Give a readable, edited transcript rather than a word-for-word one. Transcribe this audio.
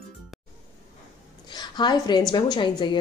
Hi friends, मैं हूं शाहीन सैयद।